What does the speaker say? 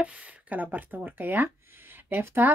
Kala barta warkayaa dheeftaa.